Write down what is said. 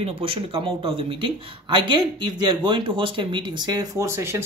In a position to come out of the meeting. Again, if they are going to host a meeting, say 4 sessions.